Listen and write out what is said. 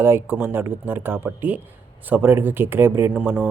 ఎక్కువ మంది అడుగుతున్నారు కాబట్టి సపరేట్గా కెక్రే బ్రీడ్ను మనం.